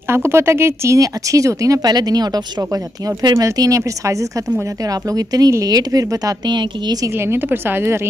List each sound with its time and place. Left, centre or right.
0.1 s a woman's voice: right
0.9 s speech: right
1.8 s speech: right
5.1 s speech: right
6.4 s a woman's voice: right
7.2 s a woman's voice: right